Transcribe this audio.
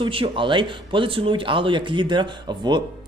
Але й позиціонують Аллу як лідера в.